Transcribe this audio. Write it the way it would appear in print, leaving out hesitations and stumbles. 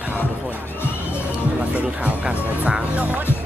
เท้าทุกคน จะมาซื้อรองเท้ากันนะจ๊ะ